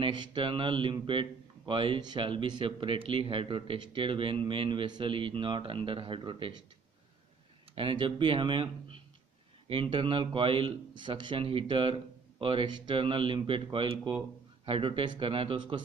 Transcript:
External limpet coil shall be separately hydrotested when main vessel is not under hydrotest. यानी जब भी हमें internal coil, suction heater और external limpet coil को hydrotest करना है तो उसको